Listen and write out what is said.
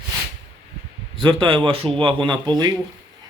Звертаю вашу увагу на полив.